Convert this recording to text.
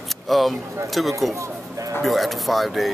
Typical, after 5 days.